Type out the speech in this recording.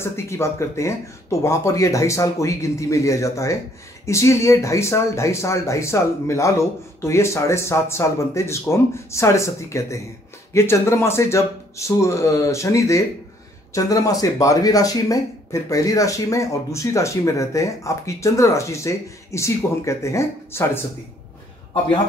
सती की बात करते हैं तो वहां पर यह 2.5 साल को ही गिनती में लिया जाता है। इसीलिए 2.5 साल 2.5 साल 2.5 साल मिला लो तो ये 7.5 साल बनते हैं, जिसको हम साढ़े सती कहते हैं। ये चंद्रमा से जब शनिदेव चंद्रमा से 12वीं राशि में, फिर पहली राशि में और दूसरी राशि में रहते हैं आपकी चंद्र राशि से, इसी को हम कहते हैं साढ़े सती। अब यहाँ।